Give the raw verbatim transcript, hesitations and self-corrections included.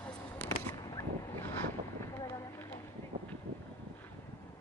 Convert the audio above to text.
Comme la dernière fois.